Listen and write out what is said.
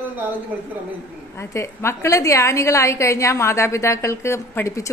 4-5 മണിക്കൂർ അമ്മ ഇരിക്കുന്നു. അതെ, മക്കള് ധ്യാനികളായി കഴിഞ്ഞാൽ മാതാപിതാക്കൾക്ക് പഠിപ്പിച്ചു.